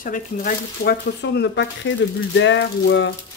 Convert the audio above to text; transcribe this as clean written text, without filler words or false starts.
Avec une règle pour être sûr de ne pas créer de bulles d'air ou.